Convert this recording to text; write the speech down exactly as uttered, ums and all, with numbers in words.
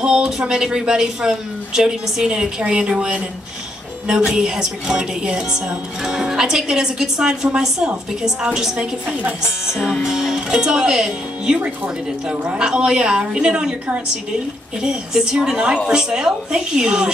Hold from everybody from Jo Dee Messina to Carrie Underwood, and nobody has recorded it yet, so I take that as a good sign for myself because I'll just make it famous. So it's all good. You recorded it though, right? I, oh yeah. I Isn't it on your current C D? It is. That's here tonight for sale? Thank you.